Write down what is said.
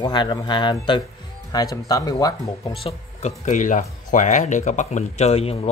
Của 224 280W, một công suất cực kỳ là khỏe để các bác mình chơi những.